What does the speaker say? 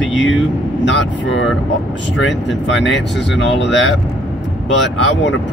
To you, not for strength and finances and all of that, but I want to